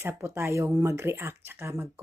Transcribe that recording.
Po tayong mag-react tsaka mag